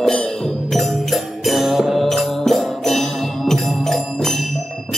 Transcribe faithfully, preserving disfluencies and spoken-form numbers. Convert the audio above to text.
Hare Rama.